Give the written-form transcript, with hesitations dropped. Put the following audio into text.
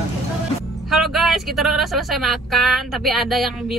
Halo guys, kita udah selesai makan, tapi ada yang